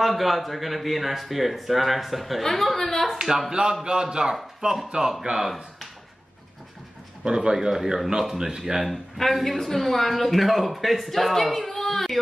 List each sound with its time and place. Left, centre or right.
0.0 s a woman's voice: centre
3.2 s speech: centre
3.8 s a man's voice: right
4.6 s speech: right
7.2 s a man's voice: right
7.7 s speech: centre
8.8 s speech: centre